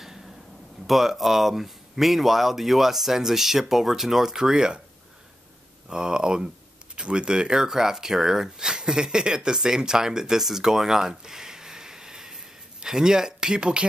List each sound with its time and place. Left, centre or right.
0.8 s speech: centre
5.9 s speech: centre